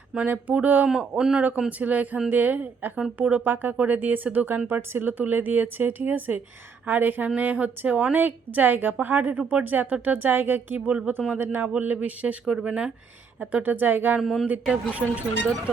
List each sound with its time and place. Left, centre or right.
0.3 s speech: right
0.9 s a man's voice: centre
1.8 s speech: right
14.2 s speech: centre
14.4 s speech: right